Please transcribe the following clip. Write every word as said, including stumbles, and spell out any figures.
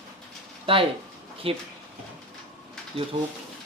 ใต้คลิป YouTube.